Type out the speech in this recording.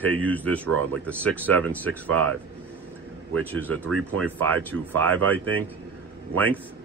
Use this rod, like the 6765, which is a 3.525, I think, length.